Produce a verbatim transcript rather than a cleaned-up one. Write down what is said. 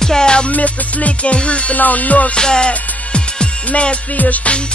Cal, Mister Slick in Houston on North Side, Mansfield Street.